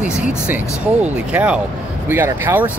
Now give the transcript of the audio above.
These heat sinks, holy cow. We got our power